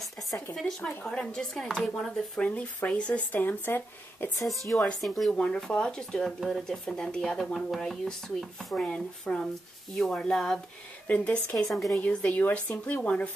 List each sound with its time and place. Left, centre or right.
0.6 s speech: centre; by 4.9 s left
5.0 s speech: centre
5.3 s speech: centre
11.1 s speech: left
11.7 s speech: centre
12.3 s speech: left